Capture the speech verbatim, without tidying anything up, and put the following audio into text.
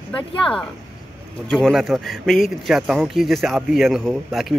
But yeah, जो होना था। मैं ये चाहता हूँ कि जैसे आप भी यंग हो, बाकी भी।